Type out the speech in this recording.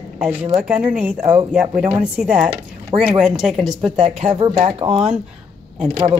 As you look underneath, oh, yep, we don't want to see that. We're going to go ahead and take and just put that cover back on and probably.